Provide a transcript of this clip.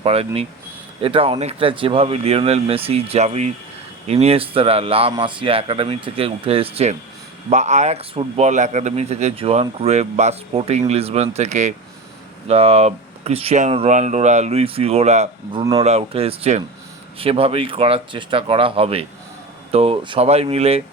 পারেননি। এটা অনেকটা যেভাবে লিওনেল মেসি, জাভি, ইনিয়েস্তারা লা মাসিয়া একাডেমি থেকে উঠে এসছেন, বা Ajax football academy থেকে জোহান ক্রুয়েফ বা স্পোর্টিং লিসবন থেকে ক্রিশ্চিয়ানো রোনাল্ডোরা, লুই ফিগোরা, ব্রুনোরা উঠে এসছেন, সেভাবেই করার চেষ্টা করা হবে। তো সবাই মিলে।